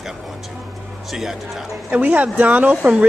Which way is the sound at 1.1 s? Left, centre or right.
Centre.